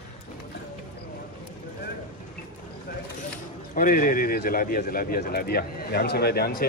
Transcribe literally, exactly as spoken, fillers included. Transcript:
अरे रे रे रे, जला दिया जला दिया जला दिया। ध्यान से भाई, ध्यान से।